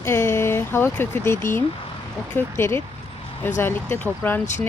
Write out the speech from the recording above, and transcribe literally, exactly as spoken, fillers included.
E, hava kökü dediğim o kökleri özellikle toprağın içine.